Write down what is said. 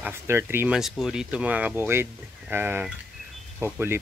After 3 months po dito mga kabukid, hopefully.